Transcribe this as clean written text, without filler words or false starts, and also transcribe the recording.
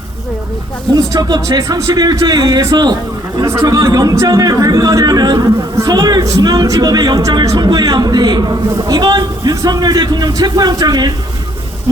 공수처법 제31조에 의해서 공수처가 영장을 발부받으려면 서울중앙지법에 영장을 청구해야 하는데, 이번 윤석열 대통령 체포영장은